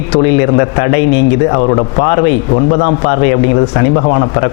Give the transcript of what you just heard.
தொழில் இருந்த தடை நீங்குது. அவரோட பார்வை 9ஆம் பார்வை அப்படிங்கிறது சனி பகவானை.